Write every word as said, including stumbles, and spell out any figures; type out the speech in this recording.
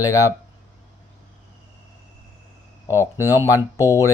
เลยครับ ออกเนื้อมันปูเลย